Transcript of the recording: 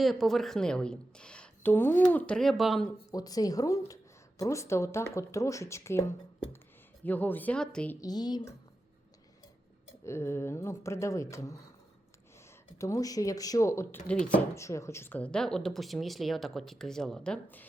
Поверхневий. Тому треба оцей ґрунт просто отак от трошечки його взяти і ну, придавити. Тому що якщо, от дивіться, що я хочу сказати, да? От, допустим, якщо я отак от тільки взяла, да?